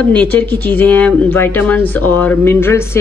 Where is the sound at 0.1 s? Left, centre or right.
Centre.